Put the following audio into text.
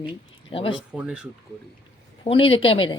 আবার ফোনে শুট করি। ফোনেই তো ক্যামেরায়।